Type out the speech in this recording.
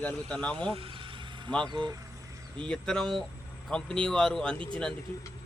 గలుగుతున్నాము. మాకు ఈ విత్తనము కంపెనీ వారు అందించినందుకు.